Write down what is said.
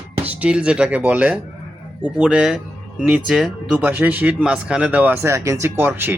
Still যেটাকে বলে, উপরে নিচে দুপাশে শীট, মাঝখানে দেওয়া আছে 1 ইঞ্চি কর্ক শিট।